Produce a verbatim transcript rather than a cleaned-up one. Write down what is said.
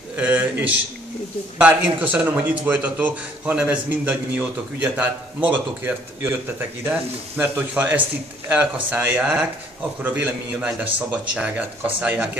És bár én köszönöm, hogy itt voltatok, hanem ez mindannyiótok ügye, tehát magatokért jöttetek ide, mert hogyha ezt itt elkaszálják, akkor a véleménynyilvánítás szabadságát kaszálják.